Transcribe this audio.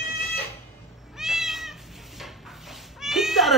Higda ra.